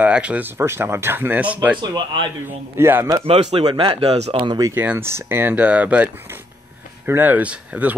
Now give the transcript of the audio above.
Actually, this is the first time I've done this. Mostly what I do on the weekends. Yeah, mostly what Matt does on the weekends. And but who knows if this